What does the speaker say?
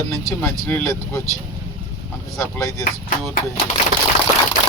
నుంచి మంచినీళ్ళు ఎత్తుకొచ్చి మనకి సప్లై చేసి ప్యూరిఫై చేసి.